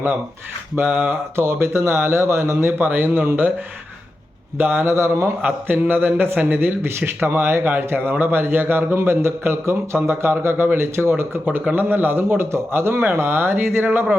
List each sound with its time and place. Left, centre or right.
0.8 s speech: right
4.5 s speech: right
4.9 s speech: right
5.6 s speech: right
11.7 s speech: right
13.1 s speech: right